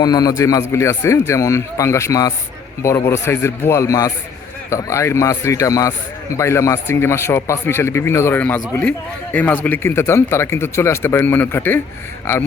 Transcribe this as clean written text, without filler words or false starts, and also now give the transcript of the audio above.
অন্যান্য যে মাছগুলি আছে, যেমন পাঙ্গাস মাছ, বড় বড় সাইজের বোয়াল মাছ, তারপর আইর মাছ, রিটা মাছ, বাইলা মাছ, চিংড়ি মাছ সহ পাঁচমিশালি বিভিন্ন ধরনের মাছগুলি, এই মাছগুলি কিনতে চান তারা কিন্তু চলে আসতে পারেন মৈনটঘাটে। আর।